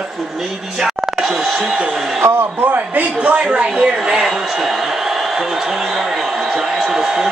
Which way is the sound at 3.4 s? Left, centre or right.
Centre.